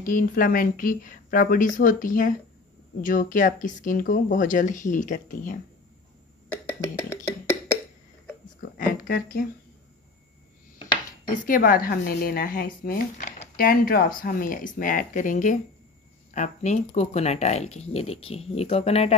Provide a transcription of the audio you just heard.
Anti inflammatory properties होती हैं जो कि आपकी स्किन को बहुत जल्द हील करती हैं। ये देखिए, इसको ऐड करके इसके बाद हमने लेना है इसमें 10 ड्रॉप्स हम इसमें ऐड करेंगे अपने कोकोनट ऑयल के। ये देखिए, ये कोकोनट।